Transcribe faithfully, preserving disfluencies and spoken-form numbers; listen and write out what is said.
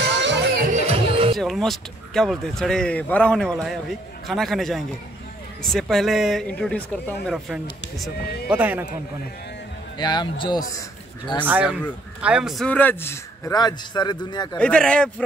Almost क्या बोलते हैं, साढ़े बारह होने वाला है, अभी खाना खाने जाएंगे। इससे पहले इंट्रोड्यूस करता हूँ मेरा फ्रेंड, ये सब पता है ना कौन कौन है। I am Josh. I am I am Suraj Raj, सारे दुनिया का इधर है।